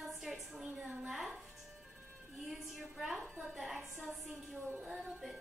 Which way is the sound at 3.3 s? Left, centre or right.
Centre.